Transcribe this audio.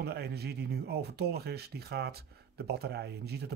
De energie die nu overtollig is, die gaat de batterij in. Je ziet dat de